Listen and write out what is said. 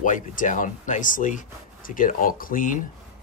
Wipe it down nicely to get it all clean.